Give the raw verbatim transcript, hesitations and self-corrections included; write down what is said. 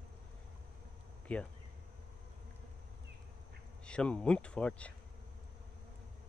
Aqui, ó. Chama muito forte.